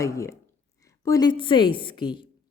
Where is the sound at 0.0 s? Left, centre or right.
Centre.